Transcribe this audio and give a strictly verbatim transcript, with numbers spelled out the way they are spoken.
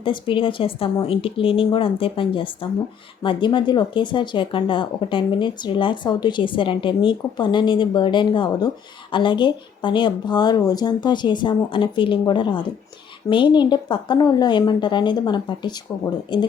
స్పీడ్గా చేస్తామో ఇంటి క్లీనింగ్ కూడా అంతే పని చేస్తాము. మధ్య మధ్యలో ఒకేసారి చేయకుండా ఒక ten minutes relax అవుతూ చేశారంటే మీకు పని అనేది బర్డెన్గా అవ్వదు. అలాగే పని అబ్బా రోజంతా చేసాము అనే ఫీలింగ్ కూడా రాదు. మెయిన్ ఏంటంటే పక్కన వాళ్ళు ఏమంటారు అనేది మనం పట్టించుకోకూడదు. ఎందుకంటే.